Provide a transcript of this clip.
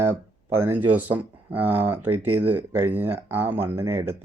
15 ദിവസം ട്രീറ്റ് ചെയ്ത് കഴിഞ്ഞ് ആ മണ്ണിനെ എടുത്ത്.